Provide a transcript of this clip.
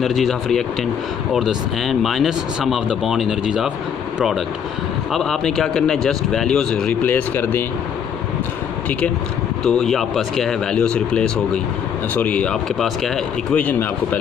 Energies of reactant और the and minus sum of the bond energies of product. अब आपने क्या करना है, just values replace कर दें, ठीक है। तो ये आपके पास क्या है, वैल्यूज़ रिप्लेस हो गई, सॉरी आपके पास क्या है, इक्वेशन में आपको पहले।